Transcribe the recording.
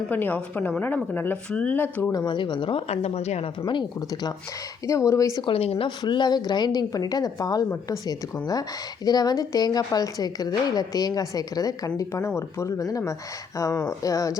பண்ணி ஆஃப் பண்ணோம்னா நமக்கு நல்லா ஃபுல்லாக துருவின மாதிரி வந்துடும். அந்த மாதிரி ஆன அப்புறமா நீங்கள் கொடுத்துக்கலாம். இதே ஒரு வயசு குழந்தைங்கன்னா ஃபுல்லாகவே கிரைண்டிங் பண்ணிவிட்டு அந்த பால் மட்டும் சேர்த்துக்கோங்க. இதில் வந்து தேங்காய் பால் சேர்க்குறது இல்லை தேங்காய் சேர்க்குறது கண்டிப்பான ஒரு பொருள் வந்து நம்ம.